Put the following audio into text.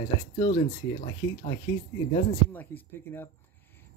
I still didn't see it. It doesn't seem like he's picking up.